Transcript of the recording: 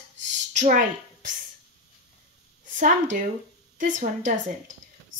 Stripes. Some do, this one doesn't.